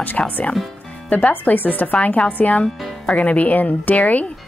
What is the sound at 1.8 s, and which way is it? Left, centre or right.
Speech, left.